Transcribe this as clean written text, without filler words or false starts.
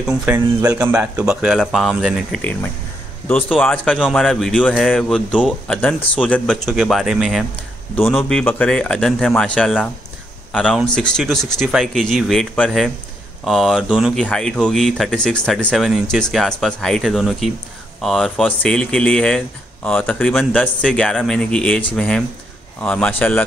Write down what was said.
Friends, welcome back to Bakriwala farms and entertainment. दोस्तों, आज का जो हमारा वीडियो है वो दो अदंत सोजत बच्चों के बारे में है। दोनों भी बकरे अदंत हैं माशाल्लाह। Around 60 to 65 kg weight पर है और दोनों की हाइट होगी 36-37 इंचेस के आसपास हाइट है दोनों की, और फॉर सेल के लिए है और तकरीबन 10 से 11 महीने की एज में है और माशाल्लाह।